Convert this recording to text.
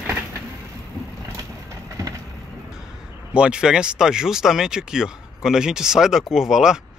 Bom, a diferença está justamente aqui, ó. Quando a gente sai da curva lá,